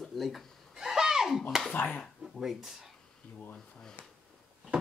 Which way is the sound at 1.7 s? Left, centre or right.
Left.